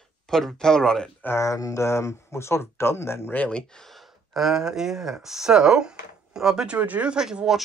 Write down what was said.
Put a propeller on it, and we're sort of done then, really. Yeah, so I'll bid you adieu. Thank you for watching.